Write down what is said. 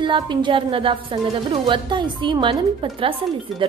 ಜಿಲ್ಲಾ ಪಿಂಜಾರ್ ನದಾಫ್ ಸಂಘದವರು ಒತ್ತಾಯಿಸಿ ಮನವಿ ಪತ್ರ ಸಲ್ಲಿಸಿದರು.